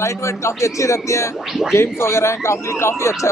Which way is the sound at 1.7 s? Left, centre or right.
Left.